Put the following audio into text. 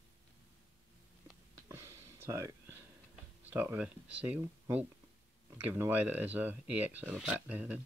So, start with a seal. Oh, giving away that there's a EX at the back there then.